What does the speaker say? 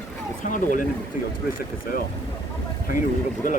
상아도 원래는 목적이 옆집에서 시작했어요. 당연히 우리가 못 알아.